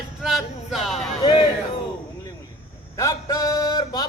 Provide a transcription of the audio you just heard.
महाराष्ट्राचा डॉक्टर.